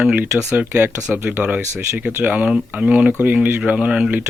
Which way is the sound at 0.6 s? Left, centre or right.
Right.